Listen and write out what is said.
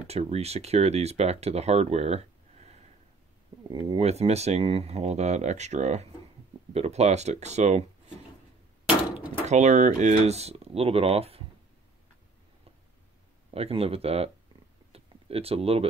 To resecure these back to the hardware with missing all that extra bit of plastic. So the color is a little bit off. I can live with that. It's a little bit